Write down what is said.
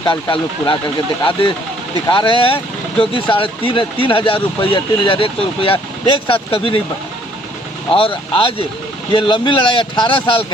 कार्यकाल में पूरा करके दिखा रहे हैं, जो कि 3,500 रुपया, 3,100 रुपया एक साथ कभी नहीं बढ़ा। और आज ये लंबी लड़ाई 18 साल।